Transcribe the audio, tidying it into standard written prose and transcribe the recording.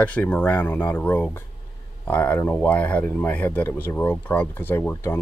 Actually, a Murano, not a Rogue. I don't know why I had it in my head that it was a Rogue, probably because I worked on